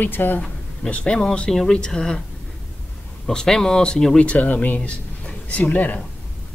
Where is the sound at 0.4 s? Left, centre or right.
Left.